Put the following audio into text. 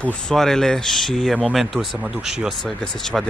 Pus soarele și e momentul să mă duc și eu să găsesc ceva de